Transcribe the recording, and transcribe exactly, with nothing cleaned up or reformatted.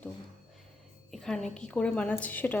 তো এখানে কি করে বানাচ্ছি সেটা।